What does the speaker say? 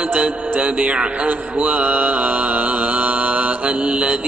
تتبع أهواء الذين.